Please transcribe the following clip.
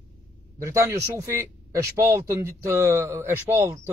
Dritan Jusufi e shpall të.